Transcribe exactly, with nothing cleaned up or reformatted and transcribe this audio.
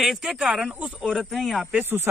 इसके कारण उस औरत ने यहाँ पे सुसाइड।